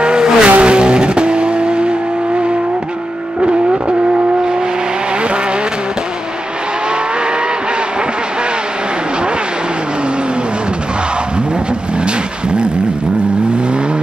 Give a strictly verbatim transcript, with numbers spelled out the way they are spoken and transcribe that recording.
(no speech)